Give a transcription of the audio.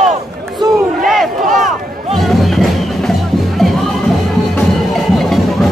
Soulève-toi.